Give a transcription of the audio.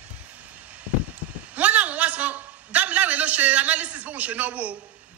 Wọ́n náà wọ́n wá san. Dámiláre ló ṣe analysis bóun ṣe náwó o.